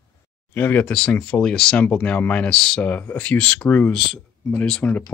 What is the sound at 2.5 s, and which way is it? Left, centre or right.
Speech, centre.